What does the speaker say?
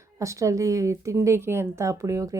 ಅಷ್ಟರಲ್ಲಿ ತಿಂಡಿಗೆ ಅಂತ ಪುಳಿಯೋಗರೆ.